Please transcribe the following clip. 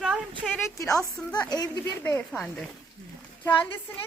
İbrahim Çeyrekgil aslında evli bir beyefendi. Kendisinin